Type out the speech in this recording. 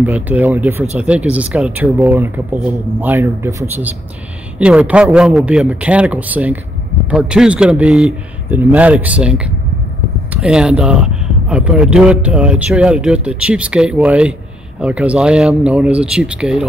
But the only difference, I think, is it's got a turbo and a couple little minor differences. Anyway, part one will be a mechanical sync. Part two is going to be the pneumatic sync. And I'm going to do it, show you how to do it the cheapskate way, because I am known as a cheapskate.